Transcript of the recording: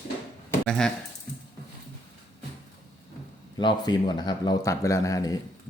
นะฮะ ลอกฟิล์มก่อนนะครับ เราตัดไปแล้วนะฮะนี้